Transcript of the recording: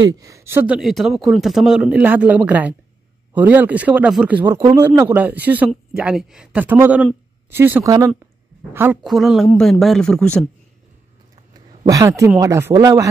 37 kulan tartamada dhan ilaa hadda lagama garaacin. Horyaalka iskaba dhaaf warkiis, war kulamada dhan ku dhahay season, yani tartamada dhan seasonkan dhan hal kulan lagama badin Bayer Leverkusen. Waxaan team waa dhaaf wallahi. Waxaan.